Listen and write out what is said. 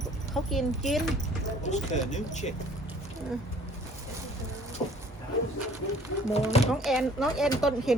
เขากินกิน What's Carnucci? หมูน้องแอนน้องแอนต้นเห็น